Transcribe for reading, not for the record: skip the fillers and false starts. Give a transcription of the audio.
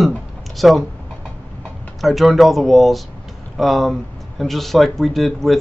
So I joined all the walls, and just like we did with